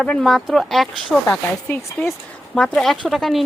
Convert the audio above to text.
পারবেন মাত্র 100 টাকায়। 6 পিস মাত্র 100 টাকা নিয়ে।